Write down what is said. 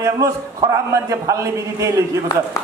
हेर्नुहोस्, खराब मान्छे फाल्ने विधि त्यही लेखिएको छ।